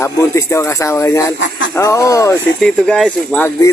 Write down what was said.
Buntis daw ang asawa niyan. Oo, si Tito guys, magdi.